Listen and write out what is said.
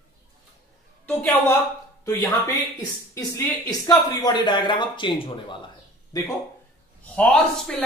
तो क्या हुआ, तो यहां पे इसलिए इसका free body diagram अब चेंज होने वाला है। देखो हॉर्स पे।